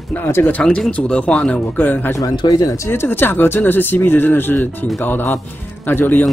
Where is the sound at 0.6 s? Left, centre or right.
Left.